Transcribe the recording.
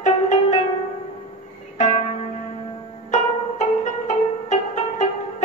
(no speech)